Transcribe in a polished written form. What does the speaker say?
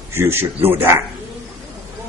You should know that.